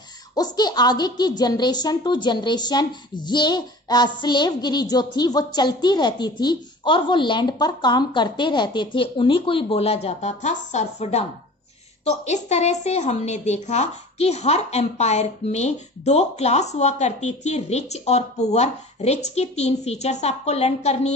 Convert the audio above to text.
उसके आगे की generation to generation ये स्लेवगिरी जो थी वो चलती रहती थी और वो लैंड पर काम करते रहते थे, उन्हीं को ही बोला जाता था सर्फडम। तो इस तरह से हमने देखा कि हर एम्पायर में दो क्लास हुआ करती थी, रिच और पुअर। रिच की तीन फीचर्स आपको लर्न करनी।